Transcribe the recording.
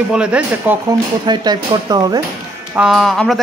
বলে দেয় যে কখন কোথায় টাইপ করতে হবে। আমরা।